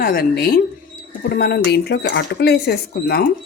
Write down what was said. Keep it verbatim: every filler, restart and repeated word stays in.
అదండి. ఇప్పుడు మనం దీంట్లోకి అటుకులు వేసేసుకుందాం.